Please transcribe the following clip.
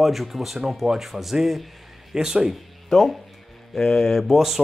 O que você não pode fazer. É isso aí. Então, boa sorte.